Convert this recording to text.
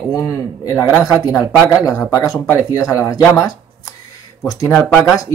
En la granja tiene alpacas, las alpacas son parecidas a las llamas, pues tiene alpacas.